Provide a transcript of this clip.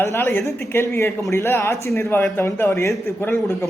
அதனால எதிர்த்து கேள்வி கேட்க முடியல. ஆட்சி நிர்வாகத்தை வந்து அவர் எதிர்த்து குரல் கொடுக்க.